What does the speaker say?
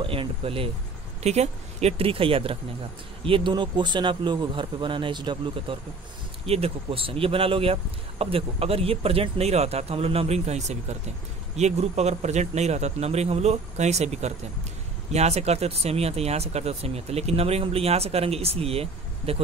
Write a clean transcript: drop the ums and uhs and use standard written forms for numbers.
And play. ठीक है, ये ट्रिक है याद रखने का। ये दोनों क्वेश्चन आप लोगों को घर पे बनाना है HW के तौर पे। ये देखो क्वेश्चन ये बना लोगे आप। अब देखो अगर ये प्रेजेंट नहीं रहता तो हम लोग नंबरिंग कहीं से भी करते हैं। ये ग्रुप अगर प्रेजेंट नहीं रहता तो नंबरिंग हम लोग कहीं से भी करते हैं। यहाँ से करते तो सेम ही आता है, यहाँ से करते तो सेम ही आता है, लेकिन नंबरिंग हम लोग यहाँ से करेंगे इसलिए देखो।